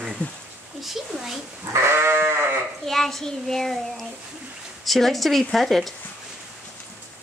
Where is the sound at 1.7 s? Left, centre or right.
Right.